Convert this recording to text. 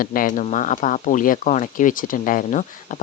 ഉണ്ടായിരുന്നു ഉമ്മ. അപ്പോൾ ആ പുളിയൊക്കെ ഉണക്കി വെച്ചിട്ടുണ്ടായിരുന്നു. അപ്പോൾ.